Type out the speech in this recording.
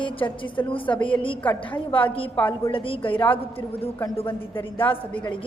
ಚರ್ಚಿಸಲು ಸಭೆಯಲ್ಲಿ ಕಡ್ಡಾಯವಾಗಿ ಪಾಲ್ಗೊಳ್ಳದೆ ಗೈರಾಗುತ್ತಿರುವುದು ಕಂಡುಬಂದಿದ್ದರಿಂದ ಸಭೆಗಳಿಗೆ.